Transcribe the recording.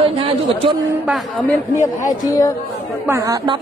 ថាយុវជនបាទមានគ្នាប្រហែលជាបាទ10។